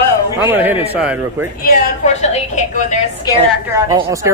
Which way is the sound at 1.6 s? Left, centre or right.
Left.